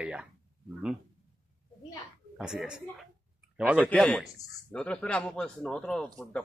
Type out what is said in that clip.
Ya. Así es. Me va a golpear, pues. Nosotros esperamos, pues, nosotros, pues,